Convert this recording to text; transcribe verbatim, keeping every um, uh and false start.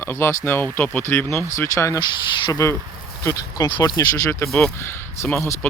Власне авто потрібно, звичайно, щоб тут комфортніше жити, бо сама господарка.